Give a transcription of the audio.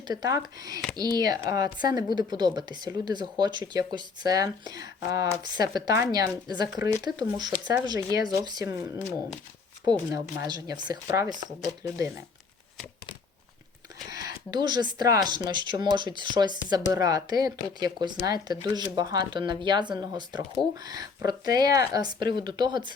Так, і це не буде подобатися. Люди захочуть якось це все питання закрити, тому що це вже є зовсім, ну, повне обмеження всіх прав і свобод людини. Дуже страшно, що можуть щось забирати. Тут якось, знаєте, дуже багато нав'язаного страху. Проте з приводу того,